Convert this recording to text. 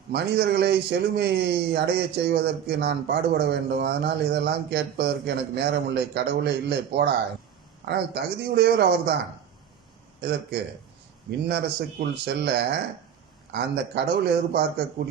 மனிதர்களை செழுமையை அடையச் செய்வதற்கு நான் பாடுபட வேண்டும். அதனால் இதெல்லாம் கேட்பதற்கு எனக்கு நேரமில்லை, கடவுளே இல்லை, போடா. ஆனால் தகுதியுடையவர் அவர்தான். இதற்கு விண்ணரசுக்குள் செல்ல அந்த கடவுள் எதிர்பார்க்கக்கூடிய.